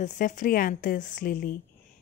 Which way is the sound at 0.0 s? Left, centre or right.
Left.